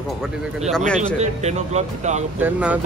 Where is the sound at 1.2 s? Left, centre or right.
Right.